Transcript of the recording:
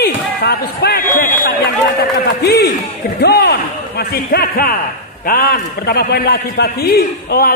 Satu spek back attack yang dilancarkan bagi Gendon masih gagal dan bertambah poin lagi bagi.